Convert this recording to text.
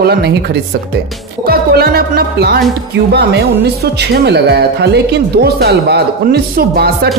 Cola नहीं खरीद सकते। कोका कोला ने अपना प्लांट क्यूबा में 1906 में लगाया था, लेकिन 2 साल बाद 1962